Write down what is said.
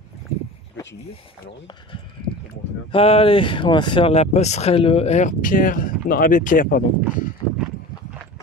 Allez, on va faire la passerelle R Pierre. Non, Abbé Pierre, pardon.